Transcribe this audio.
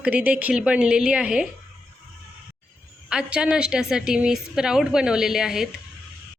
भाकरी देखील बनलेली आहे. आजच्या नाश्त्यासाठी मी स्प्राऊट बनवलेले आहेत.